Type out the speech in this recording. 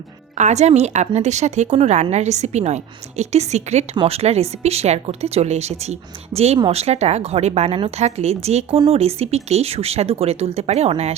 আজ আমি আপনাদের সাথে কোনো রান্নার রেসিপি নয়, একটি সিক্রেট মশলার রেসিপি শেয়ার করতে চলে এসেছি। যে মশলাটা ঘরে বানানো থাকলে যে কোনো রেসিপিকেই সুস্বাদু করে তুলতে পারে অনায়াসে।